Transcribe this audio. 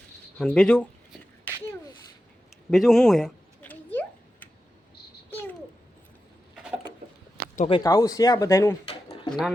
અને બીજું? બીજું શું છે? તો કંઈક આવું છે આ બધાનું. નાના.